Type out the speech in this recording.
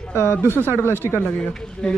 दूसरे साइड वाला स्टिकर लगेगा।